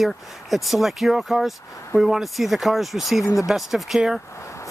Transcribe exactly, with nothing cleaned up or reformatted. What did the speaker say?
Here at Select Eurocars, we want to see the cars receiving the best of care.